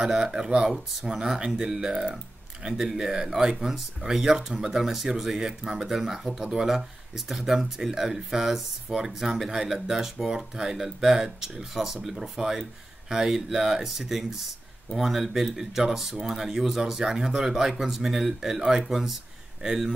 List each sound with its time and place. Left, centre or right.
0.0 s speech: centre